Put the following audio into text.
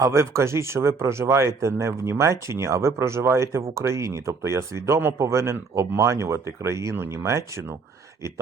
А ви вкажіть, що ви проживаєте не в Німеччині, а ви проживаєте в Україні. Тобто я свідомо повинен обманювати країну Німеччину і